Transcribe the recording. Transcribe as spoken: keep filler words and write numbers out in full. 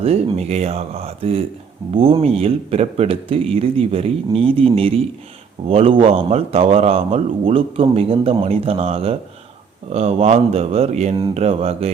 மிகையாகாது. பூமியில் பிறப்பெடுத்து இறுதி வரை நீதி நெறி வழுவாமல் தவறாமல் ஒழுக்கம் மிகுந்த மனிதனாக வாழ்ந்தவர் என்ற வகை.